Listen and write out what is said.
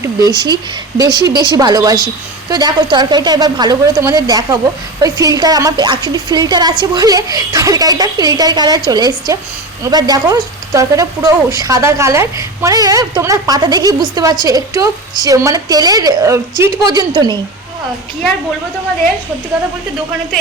একটু বেশি বেশি বেশি ভালোবাসি। তো দেখো তরকারিটা এবার ভালো করে তোমাদের দেখাবো। ওই ফিল্টার, আমার অ্যাকচুয়ালি ফিল্টার আছে বলে তরকারিটা ফিল্টার কালার চলে এসছে। এবার দেখো তরকারিটা পুরো সাদা কালার, মানে তোমরা পাতা দেখেই বুঝতে পারছো একটু মানে তেলের চিট পর্যন্ত নেই। কি আর বলবো তোমাদের, সত্যি কথা বলতে দোকানে তো।